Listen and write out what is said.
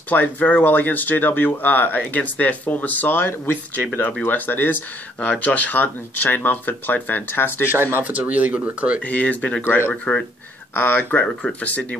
Played very well against against their former side, with GWS, that is. Josh Hunt and Shane Mumford played fantastic. Shane Mumford's a really good recruit. He has been a great recruit. Great recruit for Sydney.